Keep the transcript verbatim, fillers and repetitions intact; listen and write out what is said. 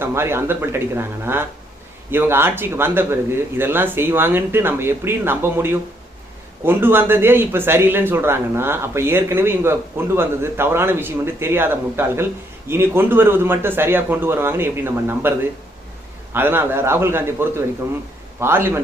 மாதிரி அந்தர் பெல்ட் அடிக்கிறாங்கன்னா, இவங்க ஆட்சிக்கு வந்த பிறகு இதெல்லாம் செய்வாங்கன்ட்டு நம்ம எப்படி நம்ப முடியும்? கொண்டு வந்ததே இப்போ சரியில்லைன்னு சொல்றாங்கன்னா, அப்போ ஏற்கனவே இவங்க கொண்டு வந்தது தவறான விஷயம் என்று தெரியாத முட்டாள்கள் இனி கொண்டு வருவது மட்டும் சரியாக கொண்டு வருவாங்கன்னு எப்படி நம்ம நம்புறது? அதனால ராகுல் காந்தி பொறுத்த வரைக்கும் பார்லிமெண்ட்.